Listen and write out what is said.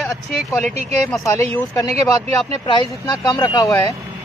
अच्छी क्वालिटी के मसाले यूज़ करने के बाद भी आपने प्राइस इतना कम रखा हुआ है।